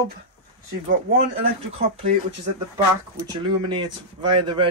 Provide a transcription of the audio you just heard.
So you've got one electric hot plate which is at the back, which illuminates via the red.